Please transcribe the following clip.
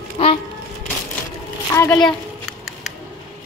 আয় আয় গলিয়া।